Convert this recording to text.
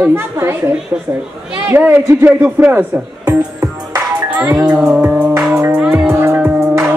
É isso, tá certo, tá certo. E aí, DJ do França?